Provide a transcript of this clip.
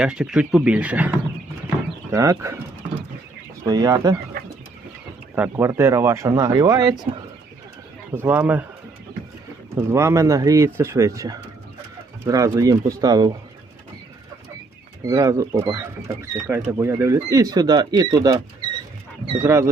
Ящик чуть побільше. Так. Стояти. Так, квартира ваша нагрівається. З вами нагріється швидше. Зразу їм поставив. Зразу, опа, так, чекайте, бо я дивлюсь і сюди, і туди. Зразу.